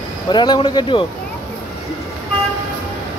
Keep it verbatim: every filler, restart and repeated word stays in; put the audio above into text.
ഒരാളെ കൂടെ കയറ്റുമോ?